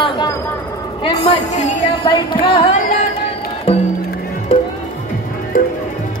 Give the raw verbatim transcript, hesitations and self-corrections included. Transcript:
हे मछिया बैठल।